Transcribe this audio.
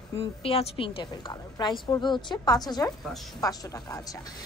পেঁয়াজ পিঙ্ক টাইপের colour. Price পড়বে হচ্ছে 5500 টাকা। আচ্ছা।